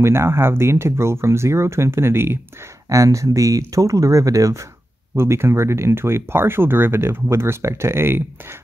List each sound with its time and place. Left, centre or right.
0.0 s speech: right
2.9 s speech: right
5.1 s speech: right